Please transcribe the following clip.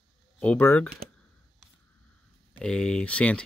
Oberg, a Santi.